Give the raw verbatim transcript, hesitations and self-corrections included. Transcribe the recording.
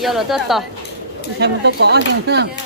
Giờ là tôi tỏ. Thằng tôi có chứ.